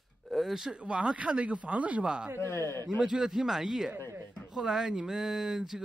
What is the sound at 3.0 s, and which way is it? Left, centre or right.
Speech, centre.